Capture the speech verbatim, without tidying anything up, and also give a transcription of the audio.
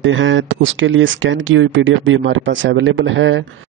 हैं तो उसके लिए स्कैन की हुई P D F भी हमारे पास अवेलेबल है।